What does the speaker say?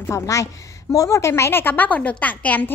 Phẩm này. Mỗi một cái máy này các bác còn được tặng kèm.